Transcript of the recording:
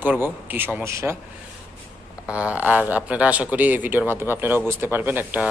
করব কি সমস্যা। আর আপনারা আশা করি এই ভিডিওর মাধ্যমে আপনারাও বুঝতে পারবেন একটা।